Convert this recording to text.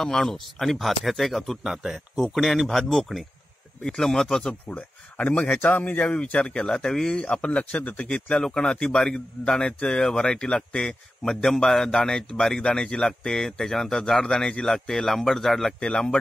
माणूस आणि भात ह्याचं एक अतूट नातं आहे. कोकणी आणि भात बोकणी इथलं महत्वाचं फूड आहे. आणि मग ह्याचा आम्ही ज्यावेळी विचार केला त्यावेळी आपण लक्षात येतं की इथल्या लोकांना अति बारीक दाण्याची व्हरायटी लागते, मध्यम बारीक दाण्याची लागते, त्याच्यानंतर जाड दाण्याची लागते, लांबट जाड लागते, लांबट.